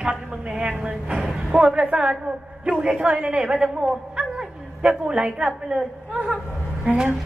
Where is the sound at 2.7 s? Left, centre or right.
Right.